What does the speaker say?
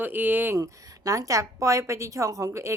ตัวเอง หลังจากปล่อยไปที่ช่องของตัวเอง